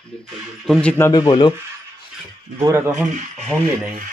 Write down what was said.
तुम जितना भी बोलो गोरा तो हम होंगे नहीं।